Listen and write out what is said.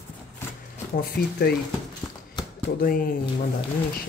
Uma fita aí toda em mandarim,